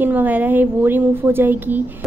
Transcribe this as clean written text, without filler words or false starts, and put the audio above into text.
वगैरह है वो रिमूव हो जाएगी।